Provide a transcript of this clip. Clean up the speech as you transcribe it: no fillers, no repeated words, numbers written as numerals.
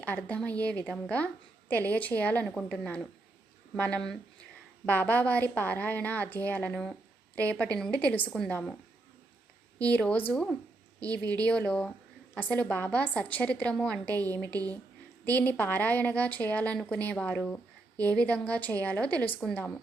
అర్థమయ్యే విధంగా తెలియచేయాలనుకుంటున్నాను. మనం బాబావారి పారాయణ అధ్యాయాలను రేపటి నుండి తెలుసుకుందాము. ఈరోజు ఈ వీడియోలో అసలు బాబా సచ్చరిత్రము అంటే ఏమిటి, దీన్ని పారాయణగా చేయాలనుకునేవారు ఏ విధంగా చేయాలో తెలుసుకుందాము.